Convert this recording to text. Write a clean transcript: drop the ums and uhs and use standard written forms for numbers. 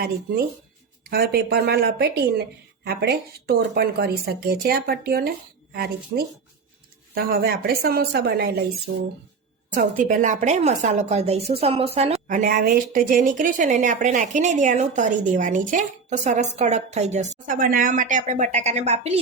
આ રીતની. હવે પેપરમાં લપેટીને આપણે સ્ટોર પણ કરી શકીએ છીએ આ પટ્ટીઓને આ રીતની. તો હવે આપણે સમોસા બનાવી લઈશું. સૌથી પહેલાં આપણે મસાલો કરી દઈશું સમોસાનો, અને આ વેસ્ટ જે નીકળ્યું છે ને એને આપણે નાખી નહીં દેવાનું, તરી દેવાની છે, તો સરસ કડક થઈ જશે. સમોસા બનાવવા માટે આપણે બટાકાને બાફી.